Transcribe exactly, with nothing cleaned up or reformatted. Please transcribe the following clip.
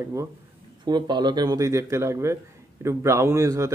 রাখবো, পুরো পালকের মতোই দেখতে লাগবে, একটু ব্রাউনিশ হতে।